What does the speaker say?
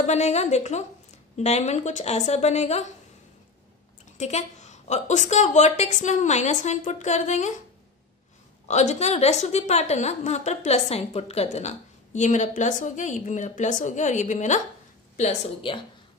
बनेगा, देख लो डायमंड कुछ ऐसा बनेगा, ठीक है। और उसका वर्टेक्स में हम minus sign put कर देंगे और जितना rest of the part है ना वहां पर plus sign put कर देना। ये मेरा प्लस हो गया, ये भी मेरा प्लस हो गया और ये भी मेरा प्लस हो गया।